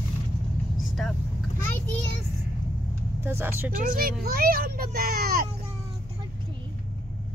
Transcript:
Stop. Hi, Diaz. Those ostriches are there. Play on the back. Okay.